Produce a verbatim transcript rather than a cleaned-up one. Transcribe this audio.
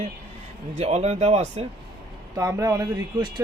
যে অনলাইনে দেওয়া আছে। তো আমরা অনেক রিকোয়েস্টে।